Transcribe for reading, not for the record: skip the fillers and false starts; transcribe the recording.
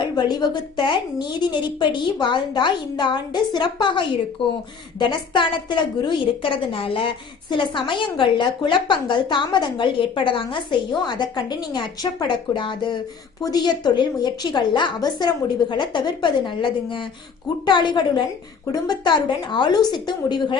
வழிவகுத்த நீதி நெறிப்படி வாழ்ந்தா இந்த ஆண்டு சிறப்பாக இருக்கும். தனஸ்தானத்துல குரு இருக்கிறதுனால சில சமயங்கள்ல குழப்பங்கள், தாமதங்கள் ஏற்படதாங்க செய்யும். அதை கண்டு நீங்க அச்சப்படக்கூடாது. புதிய தொழில் முயற்சிகள்ல அவசர முடிவுகளை தவிர்ப்பது நல்லதுங்க. கூட்டாளிகளுடன், குடும்பத்தாருடன் ஆலோசித்து முடிவுகளை